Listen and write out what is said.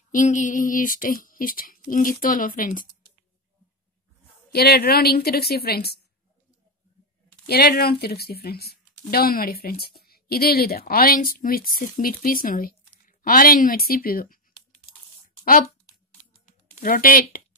ಹಿಂಗೆ ಇಷ್ಟೇ ಇಷ್ಟು ಹಿಂಗಿತ್ತು ಅಲ್ವಾ ಫ್ರೆಂಡ್ಸ್. ಎರಡು ರೌಂಡ್ ಹಿಂಗೆ ತಿರುಗಿಸಿ ಫ್ರೆಂಡ್ಸ್, ಎರಡು ರೌಂಡ್ ತಿರುಗಿಸಿ ಫ್ರೆಂಡ್ಸ್, ಡೌನ್ ಮಾಡಿ ಫ್ರೆಂಡ್ಸ್. ಇದು ಇಲ್ಲಿದೆ ಆರೆಂಜ್ ಮಿಟ್ ಪೀಸ್ ನೋಡಿ, ಆರೆಂಜ್ ಮಿಟ್ ಸಿಪ್ ಇದು. Up rotate.